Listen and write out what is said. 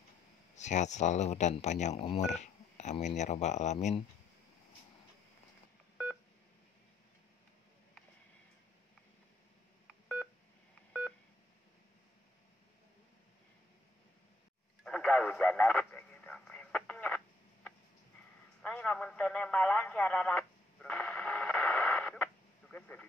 Sehat selalu dan panjang umur. Amin ya robbal alamin. Kahujanan. Lain lamun teu nembalan.